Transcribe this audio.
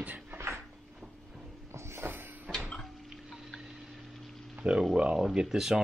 So I'll get this on